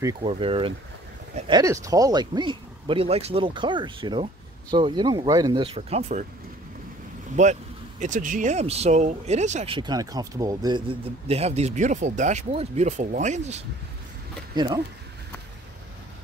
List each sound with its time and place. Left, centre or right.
0.0 s speech: right
7.4 s speech: right
14.5 s speech: centre